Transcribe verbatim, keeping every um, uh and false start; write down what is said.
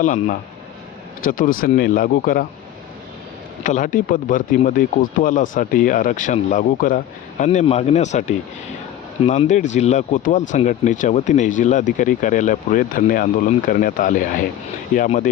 कोतवालांना चतुर्थश्रेणी लागू करा, तलाठी पदभरतीमध्ये कोतवालासाठी आरक्षण लागू करा, अन्य मागण्यासाठी नांदेड जिल्हा कोतवाल संघटनेच्या वतीने जिल्हाधिकारी कार्यालयापुढे धरणे आंदोलन करण्यात आले आहे. यामध्ये.